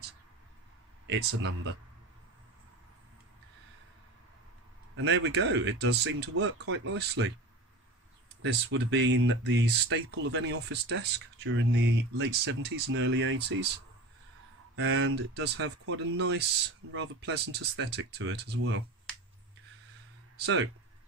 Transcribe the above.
It's a number. And there we go, it does seem to work quite nicely. This would have been the staple of any office desk during the late 70s and early 80s, and it does have quite a nice, rather pleasant aesthetic to it as well. So,